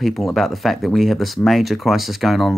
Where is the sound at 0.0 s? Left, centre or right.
Centre.